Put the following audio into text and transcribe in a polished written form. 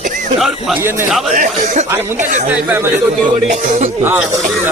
50 రూపాయలు, 50 రూపాయలు. ముందే చెప్తే అయిపోయా మరి.